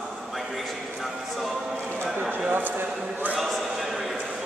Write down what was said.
Migration cannot be solved unilaterally, or else it generates a